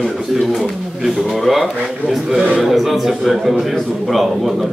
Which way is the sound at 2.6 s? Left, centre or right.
Centre.